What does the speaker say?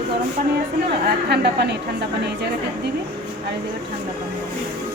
গরম পানি আছে না, আর ঠান্ডা পানি, ঠান্ডা পানি এই জায়গায় টিপ দিবি, আর এই জায়গায় ঠান্ডা পানি।